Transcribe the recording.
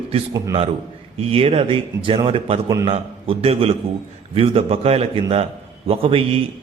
తీసుకుంటున్నారు. ఈ ఏడాది జనవరి 11న ఉద్యోగులకు వివిధ బకాయిల కింద 1000.